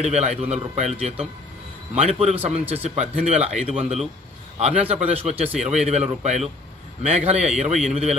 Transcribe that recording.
17,500 రూపాయల జీతం, మణిపూర్కు సంబంధించి 18,500, అరుణాచల్ ప్రదేశ్కి వచ్చేసి 25,000 రూపాయలు, మేఘాలయ 28,000.